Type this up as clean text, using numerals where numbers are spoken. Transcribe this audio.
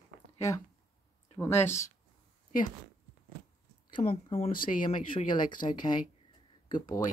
Yeah. Do you want this? Here. Come on, I want to see you. Make sure your leg's okay. Good boy.